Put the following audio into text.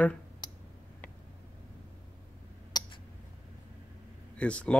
It's